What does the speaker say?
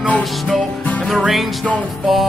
No snow and the rains don't fall.